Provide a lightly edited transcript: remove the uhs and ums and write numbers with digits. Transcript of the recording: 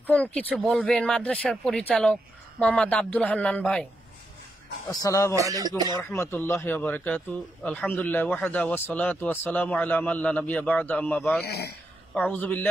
এখন কিছু বলবেন মাদ্রাসার পরিচালক মোহাম্মদ আব্দুল হান্নান ভাই। আসসালামু আলাইকুম ওয়া রাহমাতুল্লাহি ওয়া বারাকাতু। আলহামদুলিল্লাহ ওয়াহদা ওয়াসসালাতু ওয়াসসালামু আলা মান লা নাবিয়্যা বা'দা, আম্মা বা'দ। আউযু।